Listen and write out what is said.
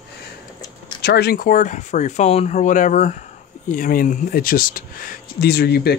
Charging cord for your phone or whatever. I mean, it's just, these are ubiquitous.